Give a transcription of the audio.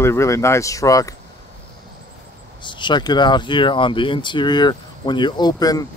Really, really nice truck. Let's check it out here on the interior. When you open